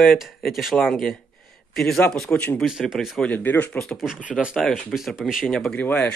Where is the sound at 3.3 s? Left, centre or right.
Left.